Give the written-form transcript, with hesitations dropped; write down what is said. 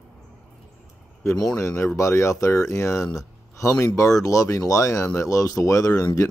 Good morning, everybody out there in hummingbird loving land that loves the weather and getting